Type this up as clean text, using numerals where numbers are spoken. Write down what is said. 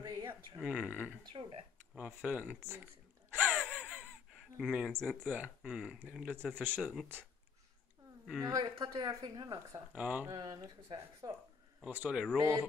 Rean tror jag. Jag tror det. Vad fint. Minns inte. Minns inte. Mm, det är lite försynt. Jag har ju tatuerat fingrarna också. Ja. Nu ska vi se. Så. Och vad står det? Raw.